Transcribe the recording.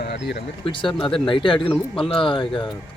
అడిగిరా మీరు? PT sir అదే నైటే అడిగినాము, మళ్ళీ ఇక.